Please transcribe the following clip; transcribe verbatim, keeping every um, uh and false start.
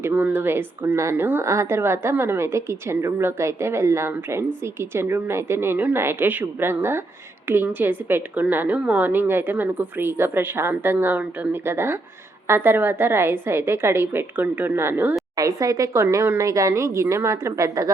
ముందు వేసుకున్నాను. ఆ తర్వాత మనమైతే కిచెన్ రూమ్లోకి అయితే వెళ్దాం ఫ్రెండ్స్. ఈ కిచెన్ రూమ్ని అయితే నేను నైటే శుభ్రంగా క్లీన్ చేసి పెట్టుకున్నాను. మార్నింగ్ అయితే మనకు ఫ్రీగా ప్రశాంతంగా ఉంటుంది కదా. ఆ తర్వాత రైస్ అయితే కడిగి పెట్టుకుంటున్నాను. రైస్ అయితే కొన్నే ఉన్నాయి కానీ గిన్నె మాత్రం పెద్దగా.